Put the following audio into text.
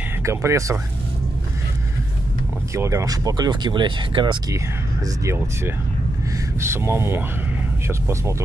Компрессор. Вот килограмм шпаклевки, блядь, краски сделать все самому. Сейчас посмотрим.